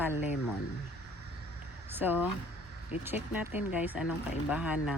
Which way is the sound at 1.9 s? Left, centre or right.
Centre.